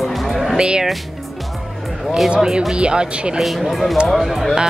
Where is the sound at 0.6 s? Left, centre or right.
Right.